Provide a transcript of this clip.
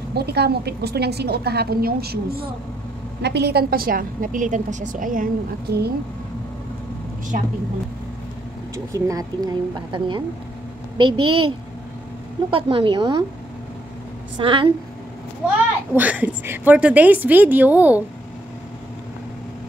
Buti ka mo, gusto niyang sinuot kahapon yung shoes. Napilitan pa siya. Napilitan pa siya. So, ayan yung aking shopping haul. Videohin natin nga yung batang yan. Baby, look at mommy, oh. Son. What? What? For today's video.